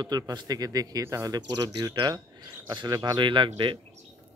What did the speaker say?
চতুর্পাশ থেকে দেখি তাহলে পুরো ভিউটা আসলে ভালোই লাগবে।